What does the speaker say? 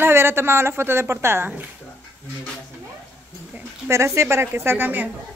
Hubiera tomado la foto de portada. Pero sí, para que salgan bien.